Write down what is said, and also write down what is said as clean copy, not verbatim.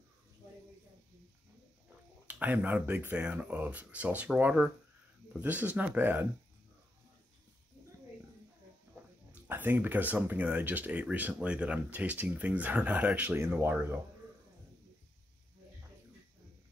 I am not a big fan of seltzer water, but this is not bad. I think because something that I just ate recently that I'm tasting things that are not actually in the water though.